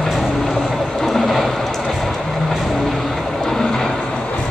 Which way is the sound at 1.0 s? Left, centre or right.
Centre.